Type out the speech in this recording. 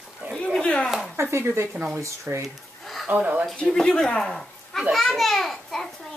There we go. I figure they can always trade. Oh no, that's He likes it. That's my.